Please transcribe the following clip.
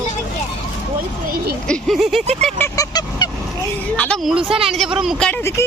அதான் முழுசா நினைச்ச அப்புறம் முக்காடு எதுக்கு?